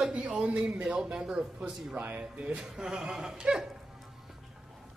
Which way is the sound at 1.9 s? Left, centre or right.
Right.